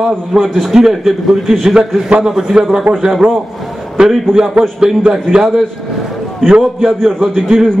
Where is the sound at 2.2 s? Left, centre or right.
Centre.